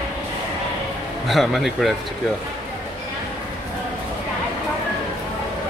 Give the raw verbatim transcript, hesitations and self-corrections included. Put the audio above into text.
Minecraft aqui, ó.